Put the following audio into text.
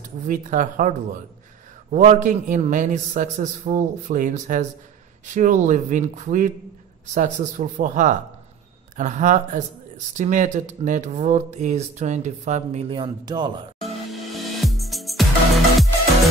With her hard work. Working in many successful films has surely been quite successful for her, and her estimated net worth is $25 million.